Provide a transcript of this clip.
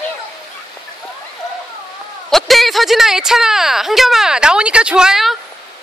어때, 서진아, 예찬아, 한겸아, 나오니까 좋아요?